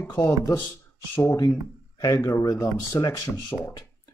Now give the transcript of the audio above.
We call this sorting algorithm selection sort.